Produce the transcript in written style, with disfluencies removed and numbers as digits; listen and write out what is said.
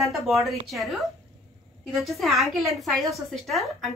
అంతా బార్డర్ ఇచ్చారు. ఇది వచ్చేసి ankle length size వస్తుంది సిస్టర్. అంటే.